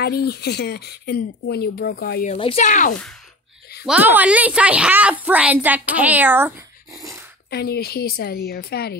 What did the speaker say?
And when you broke all your legs. Ow! Well, at least I have friends that care. And he said you're fatty.